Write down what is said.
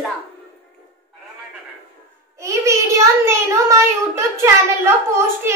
ఈ వీడియో నేను మా యూట్యూబ్ ఛానల్లో పోస్ట్.